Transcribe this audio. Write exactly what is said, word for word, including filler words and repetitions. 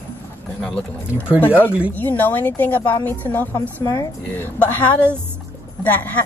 They're not looking like you pretty ugly. You know anything about me to know if I'm smart? Yeah. But how does that happen?